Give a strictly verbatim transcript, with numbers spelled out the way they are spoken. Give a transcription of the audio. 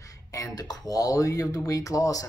and the quality of the weight loss.